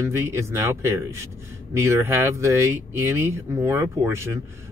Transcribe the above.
Envy is now perished, neither have they any more a portion.